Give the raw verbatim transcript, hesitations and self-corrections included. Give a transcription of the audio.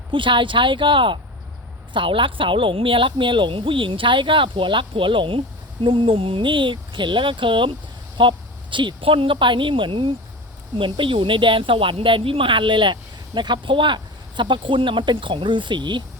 ผู้ชายใช้ก็ สาวรักสาวหลงเมียรักเมียหลง ผู้หญิงใช้ก็ผัวรักผัวหลง หนุ่มๆนี่เห็นแล้วก็เคลิ้มพอฉีดพ่นเข้าไปนี่เหมือน เหมือนไปอยู่ในแดนสวรรค์แดนวิมานเลยแหละนะครับ เพราะว่าสรรพคุณน่ะมันเป็นของฤาษี